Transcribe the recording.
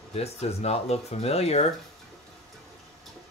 This does not look familiar.